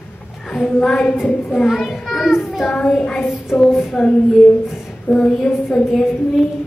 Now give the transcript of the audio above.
I lied to Dad. I'm sorry I stole from you. Will you forgive me?